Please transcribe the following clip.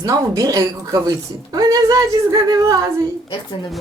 Знову білі рукавиці. У мене зачіска не влазить. Як це не